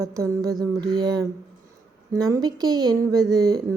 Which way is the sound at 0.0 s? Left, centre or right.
Centre.